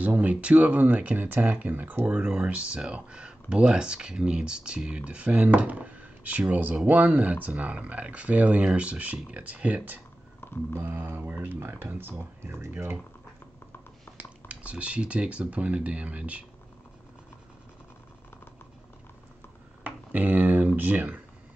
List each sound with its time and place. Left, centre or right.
0.0 s speech: right
1.1 s speech: right
2.0 s speech: right
10.4 s a sound: left
10.8 s speech: right
14.5 s speech: right
19.8 s speech: right